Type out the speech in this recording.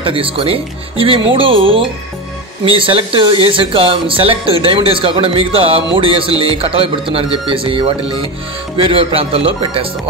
తీసుకొని ఇవి మూడు మీ సెలెక్ట్ డైమండ్ ఏస్ కాకుండా మిగతా మూడు ఏసుల్ని కట్టలో పెడుతున్నారని చెప్పేసి వాటిని వేరు వేరు ప్రాంతాల్లో పెట్టేస్తాం.